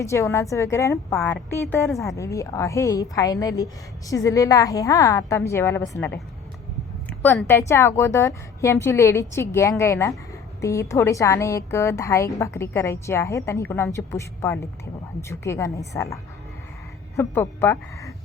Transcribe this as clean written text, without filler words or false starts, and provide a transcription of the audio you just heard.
जेवणाचं वगैरे आणि पार्टी तर झालेली आहे. फायनली शिजलेला आहे. हां, आता आम्ही जेवायला बसणार आहे. पण त्याच्या अगोदर ही आमची लेडीजची गँग आहे ना, ती थोडीशी आणि एक 10 एक भाकरी करायची आहेत. आणि इकडून आमची पुष्पा आली. ते बघा, झुकेगा नाही साला पप्पा.